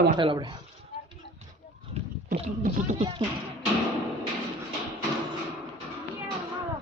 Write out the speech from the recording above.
માથે આપણે.